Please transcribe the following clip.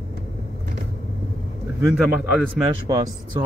Im Winter macht alles mehr Spaß. Zu